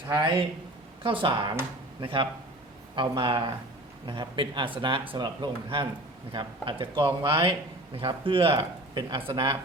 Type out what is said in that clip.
ใช้ข้าวสารนะครับ เอามานะครับเป็นอาสนะสำหรับพระองค์ท่านนะครับ อาจจะกองไว้นะครับเพื่อเป็นอาสนะ